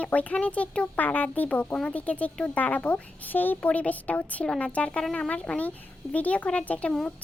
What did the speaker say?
ওইখানে যে একটু পাড়া দিব, কোনো দিকে যে একটু দাঁড়াবো, সেই পরিবেশটাও ছিল না, যার কারণে আমার মানে ভিডিও করার যে একটা মুড।